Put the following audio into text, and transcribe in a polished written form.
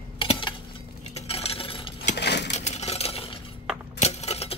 (no speech)